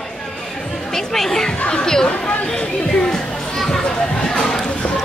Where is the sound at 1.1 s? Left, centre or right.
Centre.